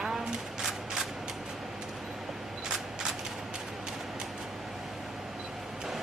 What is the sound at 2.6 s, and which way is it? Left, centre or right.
Single-lens reflex camera, centre.